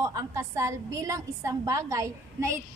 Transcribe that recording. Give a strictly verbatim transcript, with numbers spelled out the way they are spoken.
Ang kasal bilang isang bagay na.